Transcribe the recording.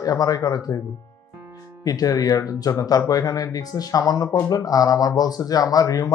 MRI করাতে হইব পিঠের ইয়ার জন্য। তারপর এখানে লিখছে সামান্য প্রবলেম, আর আমার বলছে যে আমার।